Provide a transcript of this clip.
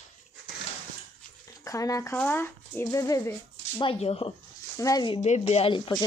खाना खावा। ये बेबे भाइयो, मैं भी बेबे वाली पकड़।